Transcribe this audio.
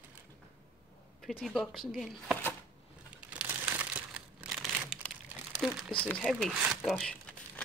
Pretty box again. Ooh, this is heavy, gosh.